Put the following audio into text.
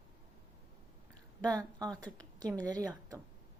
Ben artık gemileri yaktım.